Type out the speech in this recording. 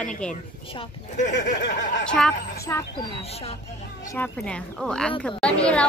Again. Sharpener. Sharpener. Sharpener. Oh, Uncle. ตอนนี้เรา